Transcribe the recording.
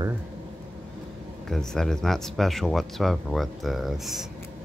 Because that is not special whatsoever with this.